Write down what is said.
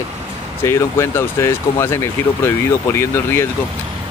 Se dieron cuenta ustedes cómo hacen el giro prohibido, poniendo en riesgo.